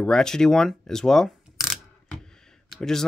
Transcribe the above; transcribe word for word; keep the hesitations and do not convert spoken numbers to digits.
Ratchety one as well, which is